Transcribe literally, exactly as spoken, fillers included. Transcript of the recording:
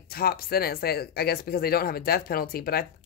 Top sentence, I, I guess because they don't have a death penalty, but I,